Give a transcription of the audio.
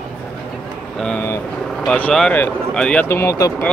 Пожары. А я думал, это